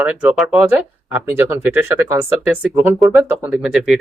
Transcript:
Dropper পাওয়া যায়। আপনি যখন ভেটের সাথে কনসালটেন্সি গ্রহণ করবেন তখন দেখবেন যে ভেট